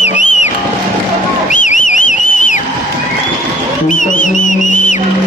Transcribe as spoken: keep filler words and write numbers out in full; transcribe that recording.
Útočník.